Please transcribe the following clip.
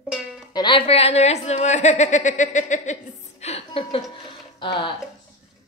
And I've forgotten the rest of the words.